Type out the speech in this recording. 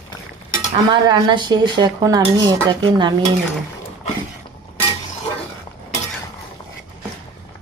আমার রান্না শেষ, এখন আমি এটাকে নামিয়ে নেব।